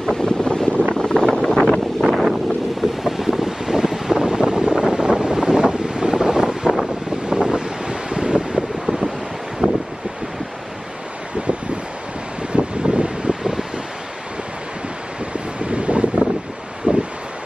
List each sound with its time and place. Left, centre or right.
0.0 s boat: centre
1.0 s wind noise: centre
1.7 s wind noise: centre; by 8.6 s right
9.6 s wind: right
12.5 s wind noise: right
13.4 s wind: centre
15.3 s wind noise: right
16.9 s wind: right